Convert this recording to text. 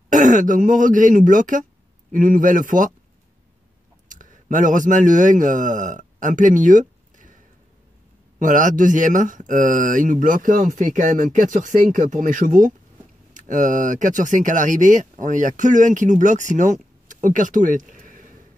Donc mon regret nous bloque une nouvelle fois. Malheureusement le 1 en plein milieu. Voilà, deuxième, il nous bloque. On fait quand même un 4 sur 5 pour mes chevaux. 4 sur 5 à l'arrivée. Il n'y a que le 1 qui nous bloque, sinon on cartonnait.